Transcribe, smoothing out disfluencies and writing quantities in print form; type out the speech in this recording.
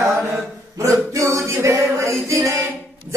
मृत्यू जिभेवरी तिने.